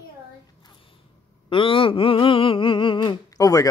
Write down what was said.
Oh my god.